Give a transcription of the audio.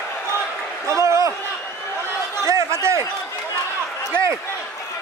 Nomor, oh. Ye, pati. Ye.